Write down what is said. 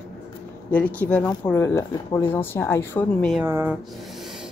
Il y a l'équivalent pour les anciens iPhones, mais.